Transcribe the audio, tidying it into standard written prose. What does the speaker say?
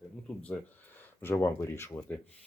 Ну, тут вже вам вирішувати.